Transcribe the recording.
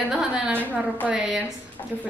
Dos andan en la misma ropa de ayer, que fue.